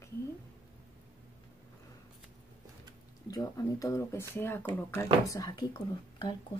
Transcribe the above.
Aquí. A mí todo lo que sea colocar cosas aquí, colocar cosas.